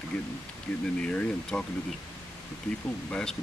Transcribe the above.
To getting in the area and talking to the people, basketball.